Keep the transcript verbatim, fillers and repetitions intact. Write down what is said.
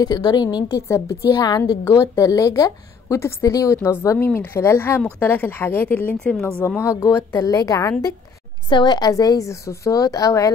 تقدري ان انت تثبتيها عندك جوه التلاجة وتفصلي وتنظمي من خلالها مختلف الحاجات اللي انت منظماها جوه التلاجة عندك، سواء ازايز الصوصات أو علب.